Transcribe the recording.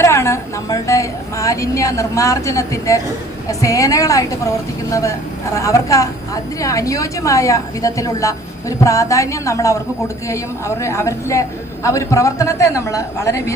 അവരാണ് നമ്മളുടെ മാലിന്യ നിർമ്മാർജ്ജനത്തിന്റെ സേനകളായിട്ട് പ്രവർത്തിക്കുന്നത്. അവർക്ക് അതിന് അനുയോജ്യമായ വിധത്തിലുള്ള ഒരു പ്രാധാന്യം നമ്മൾ അവർക്ക് കൊടുക്കുകയും അവരുടെ ആ ഒരു പ്രവർത്തനത്തെ നമ്മൾ വളരെ.